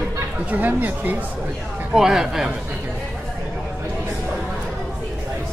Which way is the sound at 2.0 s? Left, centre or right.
Centre.